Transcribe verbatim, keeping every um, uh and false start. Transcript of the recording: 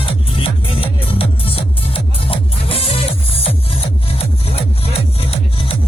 (no speech)